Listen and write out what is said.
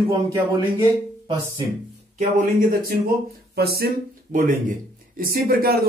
को हम क्या बोलेंगे? पश्चिम। क्या बोलेंगे दक्षिण को? पश्चिम बोलेंगे। इसी प्रकार।